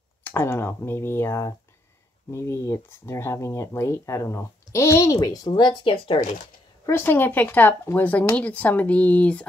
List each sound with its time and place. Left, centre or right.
0.2 s speech: left
6.9 s speech: left